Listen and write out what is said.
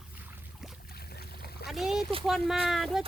อันนี้ทุกคนมาด้วย